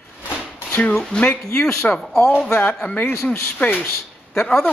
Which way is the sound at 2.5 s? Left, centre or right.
Left.